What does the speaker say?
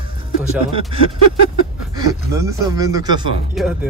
どうしたの？なんでそんなめんどくさそうなの？いや、で。